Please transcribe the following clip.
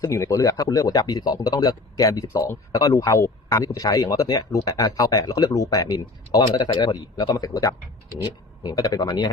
ซึ่งอยู่ในตัวเลือก ถ้าคุณเลือกหัวจับ B12 คุณก็ต้องเลือกแกน B12 แล้วก็รูเพลาตามที่คุณจะใช้อย่างมอเตอร์เนี้ยรู8เพลา8แล้วก็เลือกรู8มิลเพราะว่ามันก็จะใส่ได้พอดี แล้วก็มาใส่หัวจับอย่างนี้ก็จะเป็นประมาณนี้นะฮะ